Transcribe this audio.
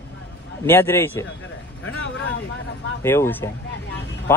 ત્યાં જ રહી છે. એવું છે.